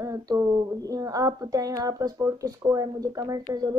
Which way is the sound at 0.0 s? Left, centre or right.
Right.